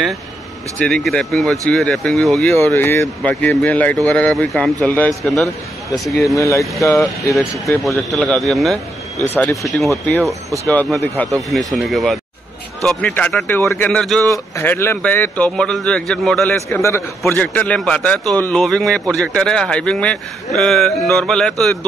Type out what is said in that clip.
Steering की wrapping बची हुई है, रैपिंग भी होगी। और ये बाकी एम्बियंट लाइट वगैरह का भी काम चल रहा है इसके अंदर। जैसे कि एम्बियंट लाइट का ये देख सकते हैं, प्रोजेक्टर लगा दिया हमने। ये सारी फिटिंग होती है, उसके बाद मैं दिखाता हूँ फिनिश होने के बाद। तो अपनी टाटा टिगोर के अंदर जो हेडलैम्प है, टॉप मॉडल जो एग्जैक्ट मॉडल है, इसके अंदर प्रोजेक्टर लैंप आता है। तो लो विंग में प्रोजेक्टर है, हाई विंग में नॉर्मल है। तो